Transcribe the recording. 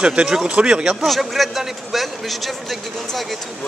Tu vas peut-être jouer contre lui, regarde pas. J'upgrade dans les poubelles, mais j'ai déjà vu le deck de Gonzague et tout.